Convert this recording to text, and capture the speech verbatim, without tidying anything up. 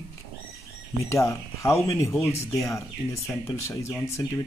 Meter. How many holes there in a sample size one centimeter?